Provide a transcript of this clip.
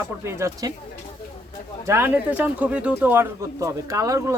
কাপড় পেয়ে যাচ্ছেন। যারা নিতে চান খুবই দ্রুত অর্ডার করতে হবে। কালারগুলো।